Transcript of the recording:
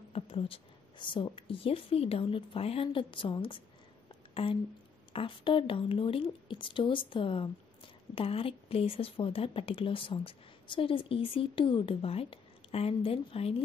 Approach. So if we download 500 songs, and after downloading it stores the direct places for that particular songs. So it is easy to divide, and then finally.